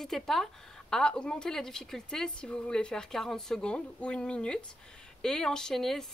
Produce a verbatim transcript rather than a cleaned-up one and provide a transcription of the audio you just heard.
N'hésitez pas à augmenter la difficulté si vous voulez faire quarante secondes ou une minute et enchaîner.